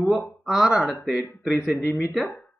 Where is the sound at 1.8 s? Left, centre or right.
Left.